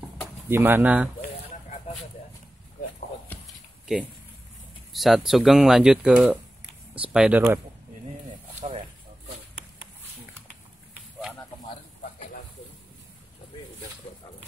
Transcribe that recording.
Di mana? Oke. Saat Sugeng lanjut ke spider web. Ini akar ya. Anak kemarin pakai langsung, tapi udah buat.